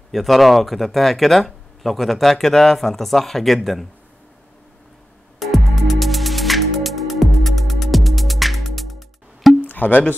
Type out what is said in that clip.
يا ترى كتبتها كده؟ لو كتبتها كده فانت صح جدا. حبايبي.